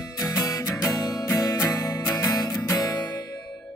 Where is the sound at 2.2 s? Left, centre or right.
Left.